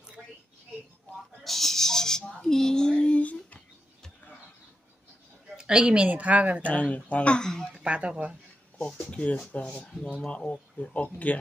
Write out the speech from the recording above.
ꯑꯩꯒꯤ ꯃꯤꯅꯤꯠ ꯐꯥꯈ꯭ꯔꯦ ꯇꯔꯥ꯫ ꯅꯪꯒꯤ ꯐꯥꯈ꯭ꯔꯦ꯫ ꯄꯄꯥ ꯇꯧꯈ꯭ꯔꯣ꯫ ꯑꯣꯀꯦ, ꯇꯥꯔꯦ꯫ ꯃꯃꯥ, ꯑꯣꯀꯦ, ꯑꯣꯀꯦ꯫